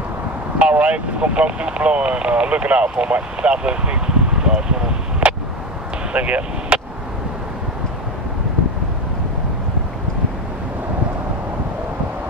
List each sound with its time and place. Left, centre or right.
0.6 s speech: right
6.1 s speech: right